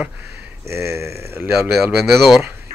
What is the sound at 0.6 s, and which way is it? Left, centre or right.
Speech, right.